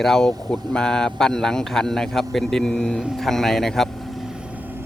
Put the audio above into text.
เราขุดมาปั้นหลังคันนะครับ เป็นดินข้างในนะครับ